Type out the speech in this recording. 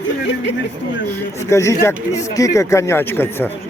Скажіть, а скільки конячка ця?